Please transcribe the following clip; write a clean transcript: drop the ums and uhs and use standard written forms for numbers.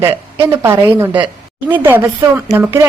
എന്ന് പറയുന്നുണ്ട്. ഇനി ദിവസവും നമുക്ക്